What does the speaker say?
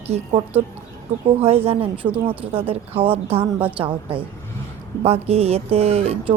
কি কতটুকু হয় জানেন? শুধুমাত্র তাদের খাওয়ার ধান বা চালটাই, বাকি এতে।